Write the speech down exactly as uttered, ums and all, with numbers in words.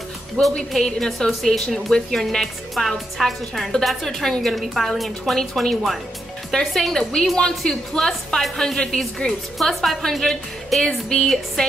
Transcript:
Will be paid in association with your next filed tax return. So that's the return you're gonna be filing in twenty twenty-one. They're saying that we want to plus five hundred these groups. Plus five hundred is the same.